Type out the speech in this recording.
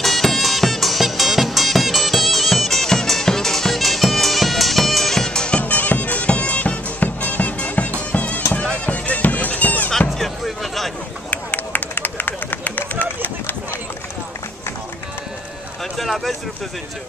Angela, weź zrób to zdjęcie.